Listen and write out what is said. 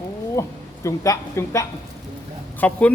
จุงกะ จุงกะ ขอบคุณ